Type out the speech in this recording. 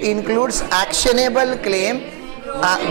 Includes actionable claim.